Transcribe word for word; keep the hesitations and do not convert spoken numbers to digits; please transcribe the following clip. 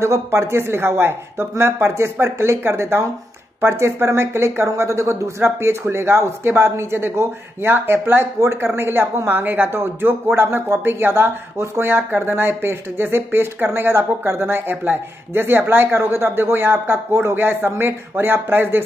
देखो परचेस लिखा हुआ है, तो मैं परचेस पर क्लिक कर देता हूँ। परचेस पर मैं क्लिक करूंगा तो देखो दूसरा पेज खुलेगा। उसके बाद नीचे देखो यहाँ अप्लाई कोड करने के लिए आपको मांगेगा, तो जो कोड आपने कॉपी किया था उसको यहाँ कर देना है पेस्ट। जैसे पेस्ट करने के बाद आपको कर देना है अप्लाई। जैसे अप्लाई करोगे तो आप देखो यहाँ आपका कोड हो गया है सबमिट और यहाँ प्राइस देख।